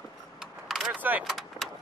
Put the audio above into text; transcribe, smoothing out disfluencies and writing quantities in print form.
They're safe.